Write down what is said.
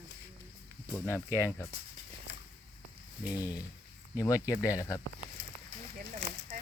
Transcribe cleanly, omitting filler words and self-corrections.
ปวกน้ำแกงครับ นี่เมื่อเจ็บได้แล้วครับ เห็นแล้วบ่